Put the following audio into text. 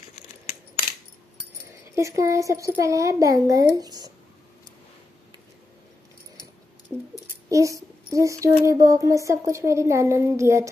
इसका सबसे पहले है बैंगल्स। जिस ज्वेलरी बॉक्स में सब कुछ मेरी नाना ने दिया था।